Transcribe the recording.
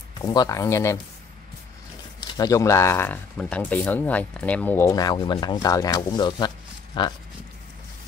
Cũng có tặng nha anh em. Nói chung là mình tặng tùy hứng thôi, anh em mua bộ nào thì mình tặng tờ nào cũng được hết. Đó.